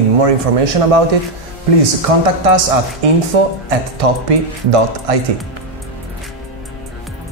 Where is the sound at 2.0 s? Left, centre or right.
Right.